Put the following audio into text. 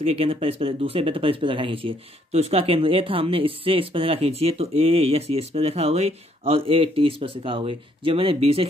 के केंद्र पर इस पर दूसरे वृत्त पर इस पर रेखा खींची है, तो इसका केंद्र ए था, हमने इससे इस पर रेखा खींची है तो AS इस पर रेखा हो गई और AT इस पर रेखा हो गई। जब मैंने बी से